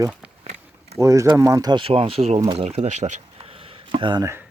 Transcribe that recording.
O yüzden mantar soğansız olmaz arkadaşlar. Yani.